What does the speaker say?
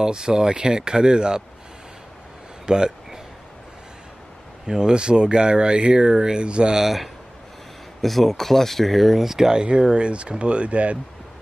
So I can't cut it up. But you know, this little guy right here is this little cluster here. This guy here is completely dead.